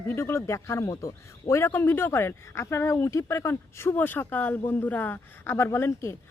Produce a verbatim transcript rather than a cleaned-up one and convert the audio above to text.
ভিডিওগুলো দেখার মতো, ওই রকম ভিডিও করেন। আপনারা উঠি পরে কোন শুভ সকাল বন্ধুরা, আবার বলেন কি।